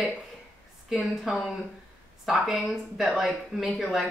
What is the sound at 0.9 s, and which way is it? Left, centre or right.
Speech, centre.